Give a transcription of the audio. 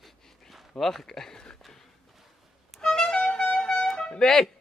Lach ik. Nee!